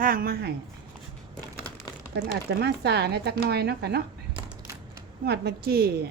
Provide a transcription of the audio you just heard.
ทางมาให้ เพิ่นอาจจะมาสาในจักหน่อยเนาะค่ะเนาะ งวดเมื่อกี้